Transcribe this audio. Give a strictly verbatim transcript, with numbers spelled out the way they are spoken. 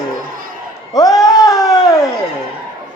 Oye!